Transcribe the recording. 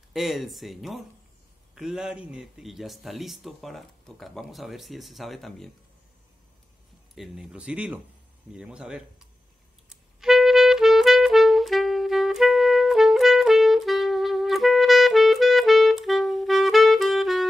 El señor clarinete y ya está listo para tocar. Vamos a ver si él se sabe también el negro Cirilo. Miremos a ver.